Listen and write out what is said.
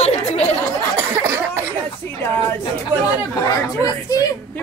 Oh, yes, he does. He wasn't born twisty.